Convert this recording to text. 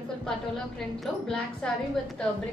Patola print లో black sari with.